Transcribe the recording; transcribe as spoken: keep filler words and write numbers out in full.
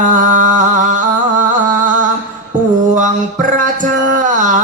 ปวงประชา